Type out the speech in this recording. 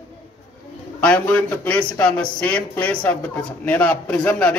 I am going to place it on the same place of the prism. నేను ఆ prism అదే.